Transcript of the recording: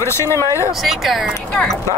We er zin in, meiden? Zeker. Zeker.